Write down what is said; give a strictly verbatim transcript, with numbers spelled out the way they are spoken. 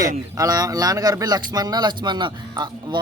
అలా నాన్నగారి పేరు లక్ష్మణ లక్ష్మణ.